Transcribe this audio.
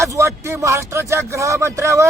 आज वाटते महाराष्ट्राच्या गृहमंत्र्यावर.